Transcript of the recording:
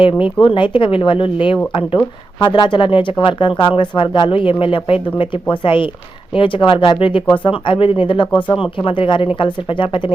మీకు నైతిక విలువలు లేవు అంటూ భద్రాచలం నియోజకవర్గం కాంగ్రెస్ వర్గాలు ఎమ్మెల్యేపై దుమ్మెత్తిపోశాయి. నియోజకవర్గ అభివృద్ధి కోసం, అభివృద్ధి నిధుల కోసం ముఖ్యమంత్రి గారిని కలిసి ప్రజాప్రతినిధి.